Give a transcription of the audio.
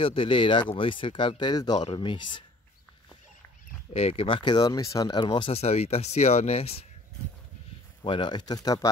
Hotelera, como dice el cartel, Dormis. Que más que Dormis son hermosas habitaciones. Bueno, esto está